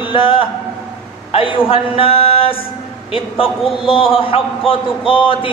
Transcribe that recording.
الله. أيها الناس، اتقوا الله حق تقاته.